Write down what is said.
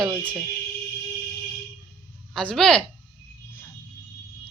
বলছে আসবে।